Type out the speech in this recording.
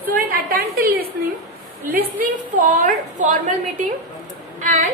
So in attentive listening, listening for formal meeting and